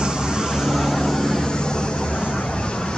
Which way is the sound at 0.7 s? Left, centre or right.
Centre.